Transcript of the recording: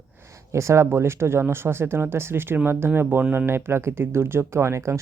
এছাড়া বলিষ্ঠ জনসচেতনতা সৃষ্টির মাধ্যমে বন্যার ন্যায় প্রাকৃতিক দুর্যোগকে অনেকাংশে।